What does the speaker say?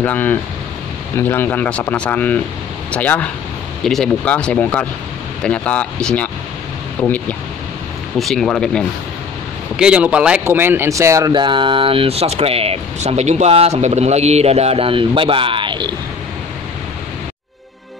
Menghilangkan rasa penasaran saya. Jadi saya buka, saya bongkar, ternyata isinya rumit ya. Pusing kepala Batman. Oke, jangan lupa like, comment, and share, dan subscribe. Sampai jumpa, sampai bertemu lagi. Dadah dan bye-bye.